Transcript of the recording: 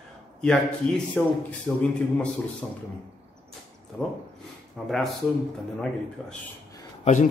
E aqui, se alguém tem alguma solução para mim. Tá bom? Um abraço, tá dando uma gripe, eu acho. A gente